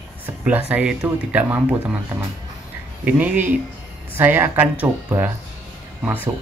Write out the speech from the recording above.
Sebelah saya itu tidak mampu teman-teman. Ini saya akan coba masuk.